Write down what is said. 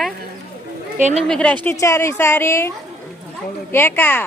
ఎందుకు మీకు రెస్ట్ ఇచ్చారు ఈసారి? ఏకా?